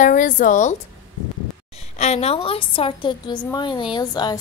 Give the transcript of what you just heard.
Result. And now I started with my nails. I